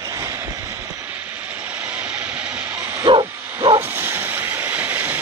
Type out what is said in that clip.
(no speech)